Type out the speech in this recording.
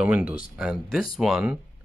Windows, and this one